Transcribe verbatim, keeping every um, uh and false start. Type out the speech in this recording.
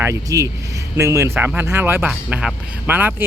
อยู่ที่ หมื่นสามพันห้าร้อย บาทนะครับ มารับเอง